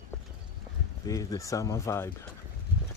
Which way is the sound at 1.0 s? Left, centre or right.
Centre.